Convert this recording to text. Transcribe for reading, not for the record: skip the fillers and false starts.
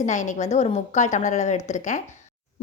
நான் இன்றைக்கி வந்து ஒரு 3/4 டம்ளர் அளவு எடுத்திருக்கேன்.